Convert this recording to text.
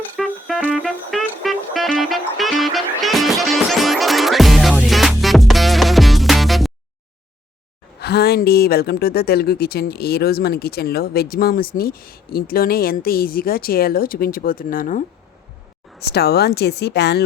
Hi అండి, welcome to the Telugu kitchen. ఈరోజు మన కిచెన్లో వెజ్ మామూస్ని ఇంట్లోనే ఎంత ఈజీగా చేయాలో చూపించబోతున్నాను. స్టవ్ ఆన్ చేసి ప్యాన్లో